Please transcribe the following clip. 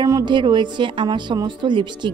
এর মধ্যে রয়েছে আমার সমস্ত লিপস্টিক।